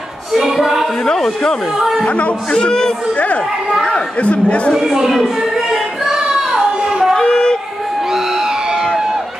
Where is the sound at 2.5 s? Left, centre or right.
Centre.